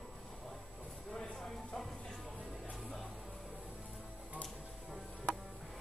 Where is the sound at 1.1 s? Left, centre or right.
Centre.